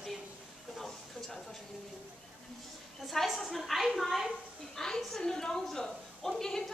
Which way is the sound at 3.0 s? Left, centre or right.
Centre.